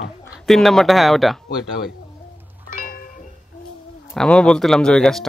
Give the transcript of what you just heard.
3 নাম্বারটা, হ্যাঁ ওইটা। ওইটা ওই। আমিও বলছিলাম যে ওই গাছটা।